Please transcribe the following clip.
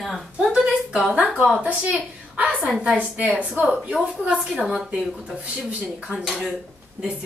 本当ですか？なんか私、あやさんに対してすごい洋服が好きだなっていうことは節々に感じるんですよ。